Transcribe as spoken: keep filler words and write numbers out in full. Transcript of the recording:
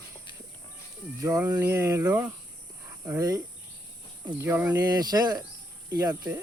জল নিয়ে এলো, এই জল নিয়ে এসে ইয়াতে।